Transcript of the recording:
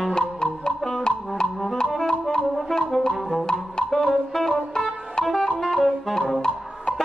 (no speech)